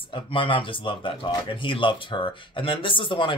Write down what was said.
My mom just loved that dog, and he loved her. And then this is the one I